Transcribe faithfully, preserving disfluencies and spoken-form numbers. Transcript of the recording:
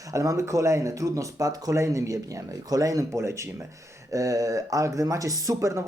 Ale mamy kolejne, trudno, spadł, kolejnym jebniemy, kolejnym polecimy. E, A gdy macie super nową